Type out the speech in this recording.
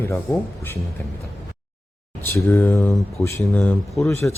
이라고 보시면 됩니다. 지금 보시는 포르쉐.